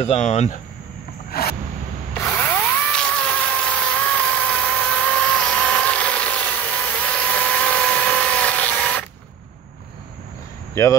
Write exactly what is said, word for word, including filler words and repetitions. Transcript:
Is on. The other